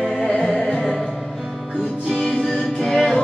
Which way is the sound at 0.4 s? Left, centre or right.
Centre.